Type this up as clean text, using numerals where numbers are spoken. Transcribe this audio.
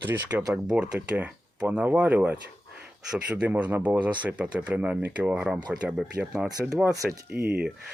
Трішки отак бортики понаварювати, щоб сюди можна було засипати принаймні кілограм хоча б 15-20 і.